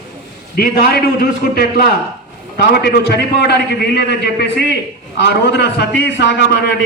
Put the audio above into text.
నీ దారి నువ్వు చూసుకుంటే ఎట్లా, కాబట్టి నువ్వు చనిపోవడానికి వీల్లేదని చెప్పేసి ఆ రోజున సతీ సాగమని.